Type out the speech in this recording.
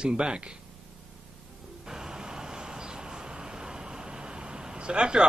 Back. So after a